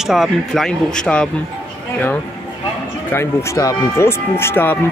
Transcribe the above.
Kleinbuchstaben, ja, Kleinbuchstaben, Großbuchstaben.